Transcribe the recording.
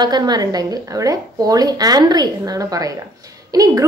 ഭർത്താക്കന്മാരുണ്ടെങ്കിൽ അവിടെ poly Andry എന്നാണ് പറയുക. ഇനി.